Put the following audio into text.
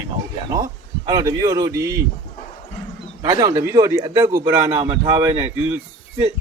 ပါဘူးဗျာနော်။အဲ့တော့တပည့်တော်တို့ဒီဒါကြောင့်တပည့်တော်ဒီအသက်ကိုပဓာနမထားဘဲနဲ့ဒီစစ်။